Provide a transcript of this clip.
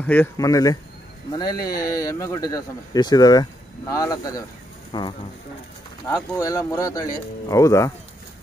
ಮನೇಲಿ? ಮನೆಯಲ್ಲಿ ಎಮ್ಮೆ ಗುಡ್ಡಿದೆ ಸ್ವಾಮಿ. ಎಷ್ಟಿದಾವೆ? 4 ಇದಾವೆ. ಹಾಂ ಹಾಂ. 4 ಎಲ್ಲ ಮುರಾ ತಳಿ. ಹೌದಾ?